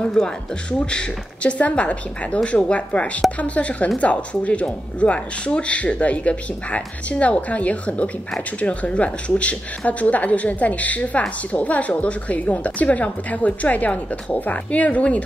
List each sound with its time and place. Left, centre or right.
0.0 s speech: left